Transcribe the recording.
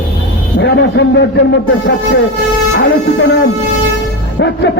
ইয়াবা সাম্রাজ্যের মধ্যে সবচেয়ে আলোচিত নাম।